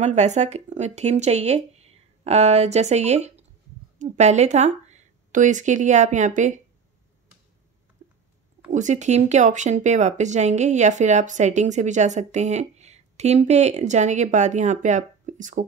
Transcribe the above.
वैसा थीम चाहिए जैसा ये पहले था, तो इसके लिए आप यहाँ पे उसी थीम के ऑप्शन पे वापस जाएंगे या फिर आप सेटिंग से भी जा सकते हैं। थीम पे जाने के बाद यहाँ पे आप इसको